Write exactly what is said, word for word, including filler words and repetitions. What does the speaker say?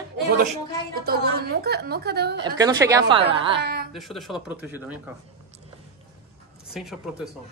Vou deixar... O Toguro nunca, nunca deu. É porque eu não cheguei a falar. Deixa eu deixar ela protegida, vem cá. Sente a proteção.